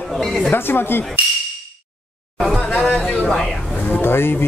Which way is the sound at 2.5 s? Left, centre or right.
Left.